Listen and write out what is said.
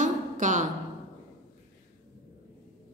का।